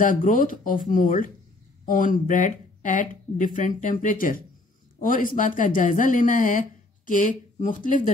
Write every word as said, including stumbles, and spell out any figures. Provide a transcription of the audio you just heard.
The growth of mold on bread at different temperature. और इस बात का जायज़ा लेना है कि मुख्तलिफ।